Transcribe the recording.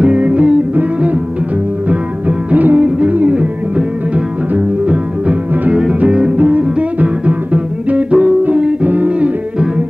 (no speech)